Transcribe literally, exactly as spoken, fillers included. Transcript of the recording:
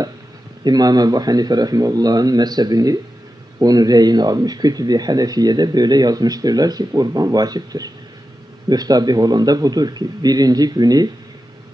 İmam Ebu Hanife rahimehullah'ın mezhebini, onun reyini almış. Kütüb-i Hanefiye'de böyle yazmıştırlar ki kurban vaciptir. Müftabih olan da budur ki birinci günü.